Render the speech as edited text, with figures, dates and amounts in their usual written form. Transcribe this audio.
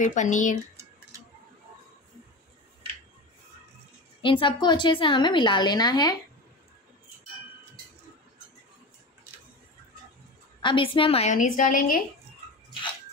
फिर पनीर, इन सबको अच्छे से हमें मिला लेना है। अब इसमें मायोनीज डालेंगे।